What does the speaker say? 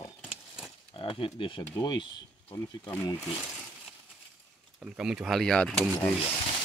Aí a gente deixa dois, para não ficar muito... Para não ficar muito raleado, como diz.